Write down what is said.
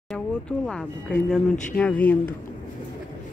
É o outro lado, que ainda não tinha vindo.